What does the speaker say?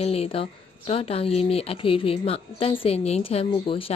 လေသော တောတောင်ရေမြေအထွေထွေမှ သန့်စင်ငြိမ်းချမ်းမှုကိုရှာ